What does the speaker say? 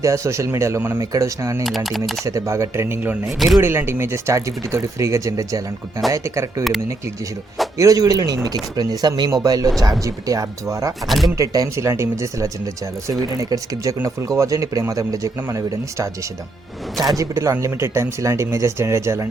Social మీడియాలో మనం ఎక్కడ వచ్చినా కానీ ఇలాంటి ఇమేజెస్ అయితే బాగా ట్రెండింగ్లో ఉన్నాయి. మీరు కూడా ఇలాంటి images chat GPT తోటి ఫ్రీగా జనరేట్ చేయాలనుకుంటున్నారా? అయితే కరెక్ట్ వీడియో మీద క్లిక్ చేసారు. ఈ రోజు వీడియోలో నేను మీకు ఎక్స్ప్లెయిన్ చేస్తాను మీ మొబైల్లో chat GPT app ద్వారా అన్లిమిటెడ్ టైమ్స్ ఇలాంటి ఇమేజెస్ ఎలా జనరేట్ చేయాలో. సో వీడియోని ఎక్కడ స్కిప్ చేయకుండా ఫుల్గా వాచ్ చేయండి. ఇప్పుడు ఏమాత్రం చేయకుండా మన వీడియోని స్టార్ట్ చేసేద్దాం. చాట్ జీపీటీలో అన్లిమిటెడ్ టైమ్స్ ఇలాంటి ఇమేజెస్ జనరేట్ చేయాలంటే